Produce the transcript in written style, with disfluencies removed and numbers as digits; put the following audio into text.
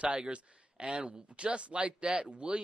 Tigers. And just like that,